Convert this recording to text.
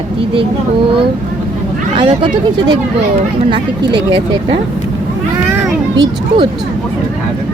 হাতি দেখবো, আরো কত কিছু দেখবো। তোমার নাকে কি লেগে আছে? এটা বিস্কুট।